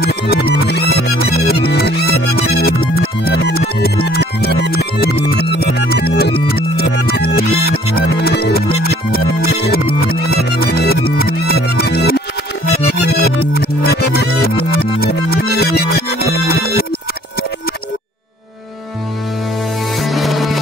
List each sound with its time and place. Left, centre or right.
0.0 s music: left
20.0 s music: centre